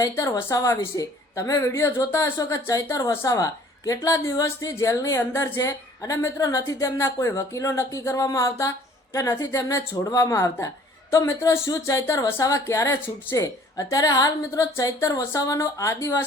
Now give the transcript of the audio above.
ચૈતર વસાવા વિશે તમે વિડીયો જોતા હશો કે ચૈતર વસાવા કેટલા દિવસથી જેલની અંદર છે અને મિત્રો, નથી તેમના કોઈ વકીલો નક્કી કરવામાં આવતા કે નથી તેમને છોડવામાં આવતા. તો મિત્રો, શું ચૈતર વસાવા ક્યારે છૂટશે? અત્યારે હાલ મિત્રો, ચૈતર વસાવાનો આદિવાસી.